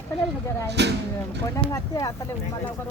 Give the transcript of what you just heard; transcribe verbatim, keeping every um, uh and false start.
అత్తలేదు జర. కొండంగా వస్తే అత్తలేవు. మళ్ళీ ఒక.